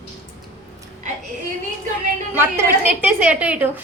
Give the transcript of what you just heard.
మొత్తం ఇటు నెట్టేసి అటు ఇటు.